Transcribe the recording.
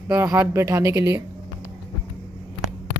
हाथ बैठाने के लिए।